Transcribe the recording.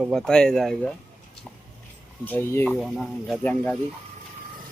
બતાવી જાય છે. જઈએ ઓના હંગાતી હંગાતી.